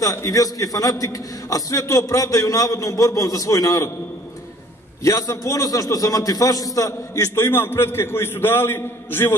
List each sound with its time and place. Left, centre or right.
0.0 s a man's voice: left
5.0 s a man's voice: left